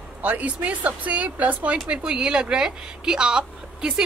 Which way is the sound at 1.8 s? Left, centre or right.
Centre.